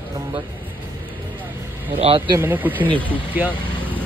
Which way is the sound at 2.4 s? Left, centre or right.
Centre.